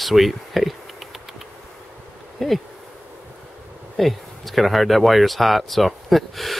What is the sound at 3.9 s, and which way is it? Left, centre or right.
Speech, centre.